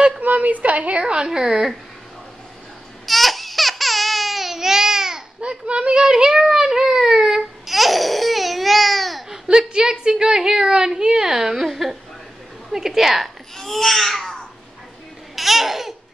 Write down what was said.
Look, Mommy's got hair on her. No. Look, Mommy got hair on her. No. Look, Jackson got hair on him. Look at that. No.